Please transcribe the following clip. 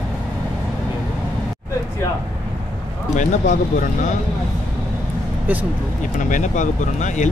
நம்ம என்ன பார்க்க போகிறோம்னா பேசுங்க. இப்போ நம்ம என்ன பார்க்க போகிறோம்னா.